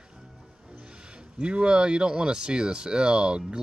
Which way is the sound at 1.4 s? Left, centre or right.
Right.